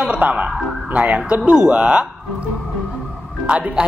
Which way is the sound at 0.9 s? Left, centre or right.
Right.